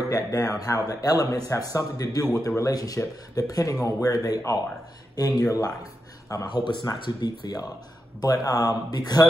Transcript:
That down, how the elements have something to do with the relationship depending on where they are in your life. I hope it's not too deep for y'all. But because